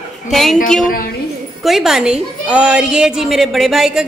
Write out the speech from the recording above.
Thank you. कोई बात नहीं। और ये जी मेरे बड़े भाई का।